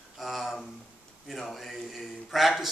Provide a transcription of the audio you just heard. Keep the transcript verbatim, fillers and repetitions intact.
Um, you know, a, a practice.